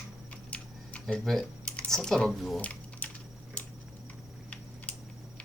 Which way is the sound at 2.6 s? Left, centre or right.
Centre.